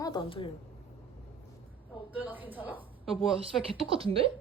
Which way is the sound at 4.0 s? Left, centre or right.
Centre.